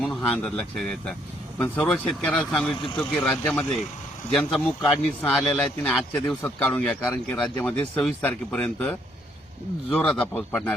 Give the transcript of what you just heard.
म्हणून हा अंदाज लक्षात घ्यायचा. पण सर्व शेतकऱ्याला सांगू इच्छितो की राज्यामध्ये ज्यांचा मूग काढणीस आलेला आहे, तिने आजच्या दिवसात काढून घ्या, कारण की राज्यामध्ये 26 तारखेपर्यंत जोराचा पाऊस पडणार.